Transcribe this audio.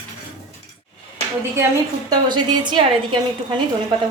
ওইদিকে আমি ফুটটা বসে দিয়েছি, আর এদিকে আমি একটুখানি ধনে পাতা।